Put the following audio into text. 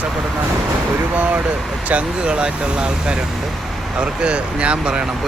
ഇഷ്ടപ്പെടുന്ന ഒരുപാട് ചങ്കുകളായിട്ടുള്ള ആൾക്കാരുണ്ട്. അവർക്ക് ഞാൻ പറയണം.